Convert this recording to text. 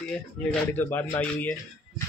ये गाड़ी तो बाद में आई हुई है।